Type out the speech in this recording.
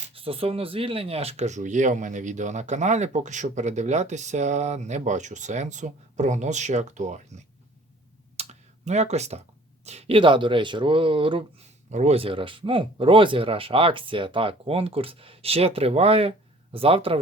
Стосовно звільнення, я ж кажу, є у мене відео на каналі, поки що передивлятися не бачу сенсу, прогноз ще актуальний. Ну, якось так. І да, до речі, розіграш. Ну, розіграш, акція, так, конкурс ще триває. Завтра.